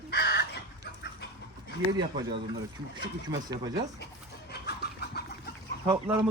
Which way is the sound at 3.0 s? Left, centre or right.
Centre.